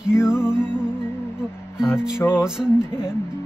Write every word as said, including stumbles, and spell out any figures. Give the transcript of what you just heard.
You have chosen him.